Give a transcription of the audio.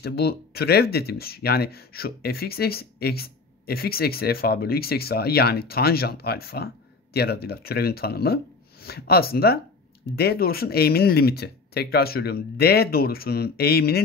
İşte bu türev dediğimiz, yani şu fx eksi fa bölü x eksi a, yani tanjant alfa, diğer adıyla türevin tanımı aslında d doğrusunun eğiminin limiti. Tekrar söylüyorum, d doğrusunun eğiminin